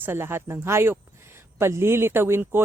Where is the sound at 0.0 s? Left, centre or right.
Right.